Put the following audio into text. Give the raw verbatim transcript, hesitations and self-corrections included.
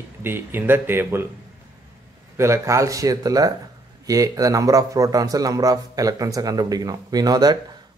D in the table. இதில் கால்சியத்தில் ஏ, அந்த number of protons, number of எலக்ட்ரான்ஸை கண்டுபிடிக்கணும். We know that.